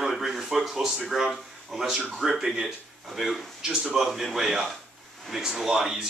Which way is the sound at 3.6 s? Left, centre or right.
Centre.